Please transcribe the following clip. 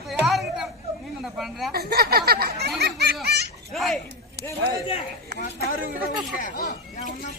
யாருக்கிட்ட நீ என்ன பண்ற?